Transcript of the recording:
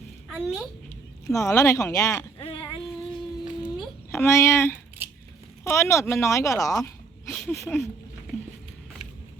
อันนี้ หรอแล้วไหนของย่า อันนี้ ทำไมอ่ะ เพราะว่าหนวดมันน้อยกว่าเหรอ?